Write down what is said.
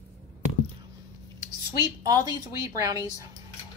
Sweep all these weed brownies.